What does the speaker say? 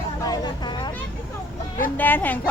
ไปเลยครับ ดินแดนแห่ง